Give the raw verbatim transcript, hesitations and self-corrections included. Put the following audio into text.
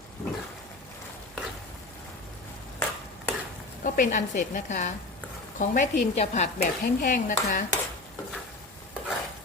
ก็เป็นอันเสร็จนะคะ ของแม่ทินจะผัดแบบแห้งๆนะคะ